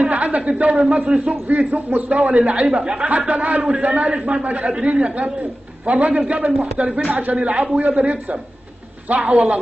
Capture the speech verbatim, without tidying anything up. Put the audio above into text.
انت عندك الدوري المصري سوء فيه سوء مستوى للعيبة، حتى الأهلي والزمالك ما مش قادرين يا كابتن. فالراجل جاب المحترفين عشان يلعبوا ويقدر يكسب، صح ولا؟